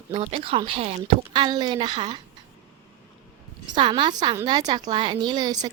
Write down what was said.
โน้ตเป็นของแถมทุกอันเลยนะคะ สามารถสั่งได้จากไลน์อันนี้เลย